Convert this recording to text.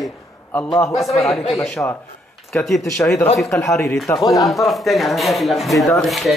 الله أكبر عليك يا بشار. كتيبة الشهيد رفيق الحريري تقوم على الطرف الثاني على هذاك. بدك.